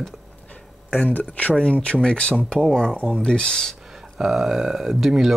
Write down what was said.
And trying to make some power on this Demilove.